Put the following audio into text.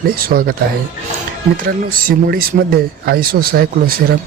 स्वागत आहे. मित्रांनो, सिमोडिसमध्ये आयसोसायक्लोसेरम.